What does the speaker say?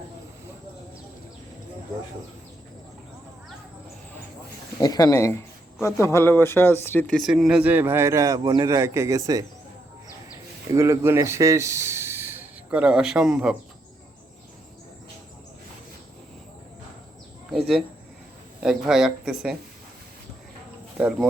এখানে কত ভালোবাসা স্মৃতিচিহ্ন যে ভাইরা বোনেরা এঁকে গেছে, এগুলো গুণে শেষ করা অসম্ভব। এই যে এক ভাই আঁকতেছে তার।